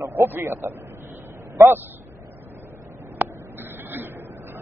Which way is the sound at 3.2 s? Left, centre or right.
Right.